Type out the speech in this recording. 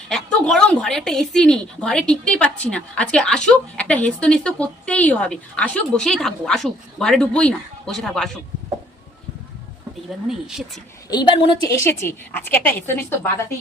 এত গরম, ঘরে একটা এসি নেই, ঘরে টিকতেই পাচ্ছি না। আজকে আসুক, একটা হেস্ত নেস্ত করতেই হবে। আসুক, বসেই থাকবো, আসুক, ঘরে ঢুকবোই না, বসে থাকবো, আসুক। এইবার মনে হয় এসেছে, এইবার মনে হচ্ছে এসেছে। আজকে একটা হেস্ত নেস্ত বাদাতেই।